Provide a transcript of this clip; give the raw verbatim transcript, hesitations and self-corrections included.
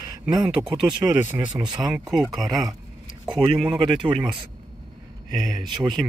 なんと今年はですね、そのサンコーからこういうものが出ております。えー、商品。